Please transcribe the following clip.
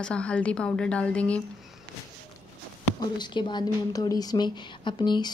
सा हल्दी पाउडर डाल देंगे और उसके बाद में हम थोड़ी इसमें अपनी।